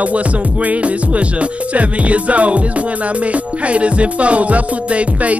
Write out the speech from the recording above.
Was some green and Swisher. 7 years old is when I met haters and foes. I put their face.